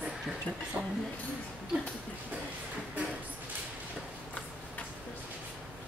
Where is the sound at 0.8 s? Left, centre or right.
Right.